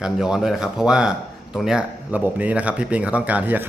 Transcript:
กันย้อนด้วยนะครับ เพราะว่าตรงเนี้ยระบบนี้นะครับพี่ปิงเขาต้องการที่จะ